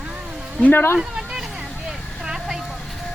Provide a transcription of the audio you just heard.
இந்த இடம். மட்டும் எடுங்க, அப்படியே கிராஸ் ஆகி போறோம்.